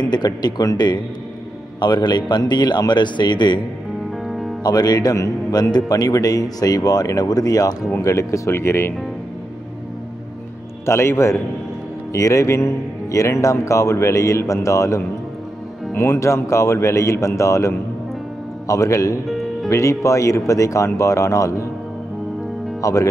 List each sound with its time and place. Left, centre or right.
0.0 s a man's voice: left
4.3 s music: centre
4.6 s a man's voice: left
10.9 s speech: left
19.2 s music: centre
19.7 s speech: left
22.8 s speech: left